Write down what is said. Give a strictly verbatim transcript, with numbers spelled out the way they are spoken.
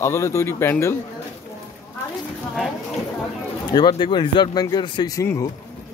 আদলে তৈরি প্যান্ডেল। এবার দেখবেন রিজার্ভ ব্যাংকের সেই সিংহ।